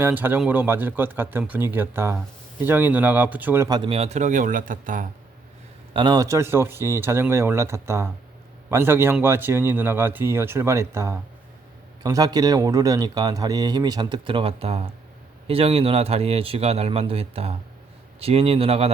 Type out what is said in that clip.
자전거로 맞을 것 같은 분위기였다. 희정이 누나가 부축을 받으며 트럭에 올라탔다. 나는 어쩔 수 없이 자전거에 올라탔다. 만석이 형과 지은이 누나가 뒤이어 출발했다. 경사길을 오르려니까 다리에 힘이 잔뜩 들어갔다. 희정이 누나 다리에 쥐가 날만도 했다. 지은이 누나가